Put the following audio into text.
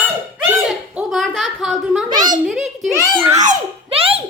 Şimdi o bardağı kaldırman lazım. Nereye gidiyorsun?